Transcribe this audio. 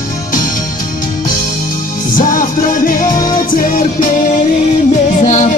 Завтра ветер перемен.